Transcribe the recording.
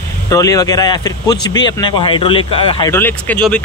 trolley वगैरह या फिर कुछ भी अपने को हाइड्रोलिक्स के जो भी